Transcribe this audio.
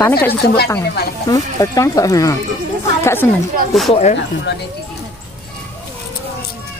Pane gak sida mbok pangan. Kacang gak seneng. Gak seneng. Putuk ya.